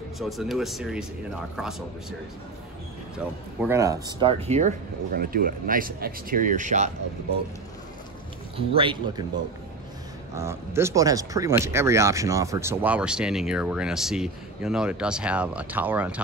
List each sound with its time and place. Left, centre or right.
0.2 s speech: centre
3.2 s speech: centre; by 6.9 s right
8.5 s a man's voice: centre
10.3 s speech: centre